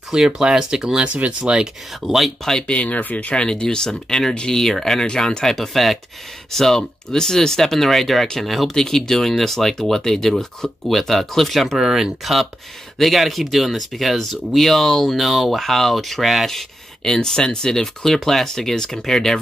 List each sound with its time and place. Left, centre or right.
0.1 s speech: centre
1.0 s speech: right
2.0 s speech: centre
2.6 s speech: left
3.0 s speech: left
3.3 s speech: left; by 5.0 s centre
5.0 s speech: centre
8.7 s speech: centre
11.8 s speech: centre
17.0 s speech: centre